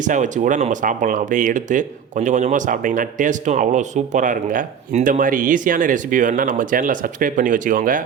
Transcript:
வச்சு கூட நம்ம சாப்பிட்லாம். அப்படியே எடுத்து கொஞ்சம் கொஞ்சமாக சாப்பிட்டிங்கன்னா டேஸ்ட்டும் அவ்வளோ சூப்பராக இருக்குங்க. இந்த மாதிரி ஈஸியான ரெசிபி வேணுன்னா நம்ம சேனலை சப்ஸ்கிரைப் பண்ணி வச்சுக்கோங்க.